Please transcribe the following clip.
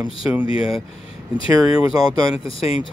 I assume the interior was all done at the same